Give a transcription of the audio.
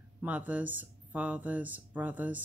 Mothers, fathers, brothers.